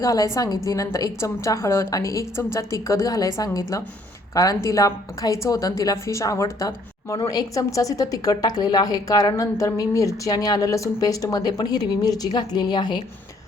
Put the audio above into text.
घालायला सांगितली. नंतर 1 चमचा हळद आणि 1 चमचा तिखट घालायला सांगितलं, कारण तिला खायचं होतं आणि तिला फिश आवडतात, म्हणून 1 चमचाच इथं तिखट टाकलेलं आहे. कारण नंतर मी मिरची आणि आलं लसूण पेस्टमध्ये पण हिरवी मिरची घातलेली आहे.